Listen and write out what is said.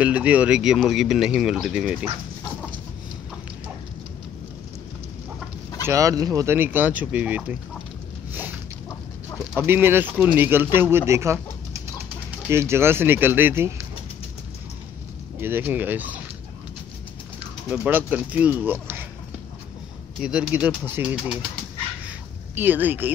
मिल रही थी और एक ये मुर्गी भी नहीं मिल रही थी मेरी। 4 दिन से पता नहीं कहाँ छुपी हुई थी। तो अभी मैंने इसको निकलते हुए देखा कि एक जगह से निकल रही थी। ये देखें गाइस, मैं बड़ा कंफ्यूज हुआ, इधर किधर फंसी हुई थी, ये इधर ही कहीं।